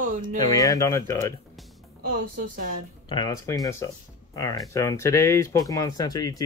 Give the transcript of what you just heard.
Oh, no. And we end on a dud. Oh, so sad. All right, let's clean this up. All right, so in today's Pokemon Center ETB.